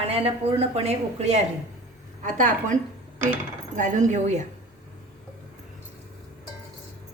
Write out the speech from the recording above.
पाण्याला पूर्णपणे उकळी आली. आता आपण पीठ घालून घेऊया.